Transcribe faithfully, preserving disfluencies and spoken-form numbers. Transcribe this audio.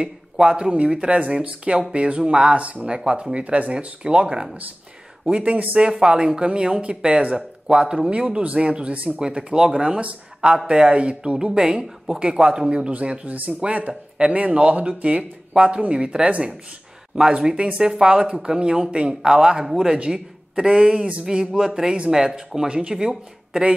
quatro mil e trezentos, que é o peso máximo, né? quatro mil e trezentos quilogramas. O item C fala em um caminhão que pesa quatro mil duzentos e cinquenta quilogramas, até aí tudo bem, porque quatro mil duzentos e cinquenta é menor do que quatro mil e trezentos. Mas o item C fala que o caminhão tem a largura de três vírgula três metros. Como a gente viu, três